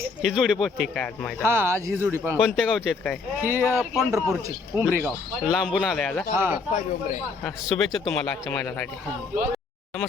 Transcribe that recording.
ही जोडी पोहते काय आज माहिती? हा, आज ही जोडी पण. कोणत्या गावचे आहेत काय? ही पंढरपूरची, उमरीगाव. लांबून आलाय आज हा? हा. हा, शुभेच्छा तुम्हाला आजच्या मैदानासाठी.